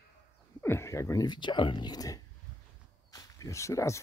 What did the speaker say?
Ja go nie widziałem nigdy. Pierwszy raz.